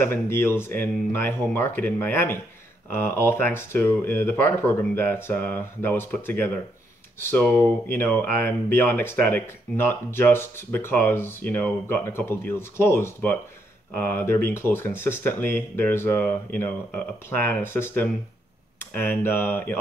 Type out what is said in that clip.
Seven deals in my home market in Miami, all thanks to the partner program that was put together. So, I'm beyond ecstatic, not just because, we've gotten a couple deals closed, but they're being closed consistently. There's a plan, a system, and